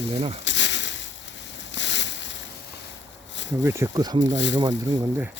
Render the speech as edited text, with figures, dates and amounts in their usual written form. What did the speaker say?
되나? 여기 데크 3단위로 만드는 건데.